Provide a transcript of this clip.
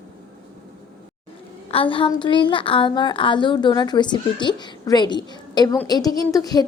আলহামদুলিল্লাহ, আমার আলু ডোনাট রেসিপিটি রেডি এবং এটি কিন্তু খেতে।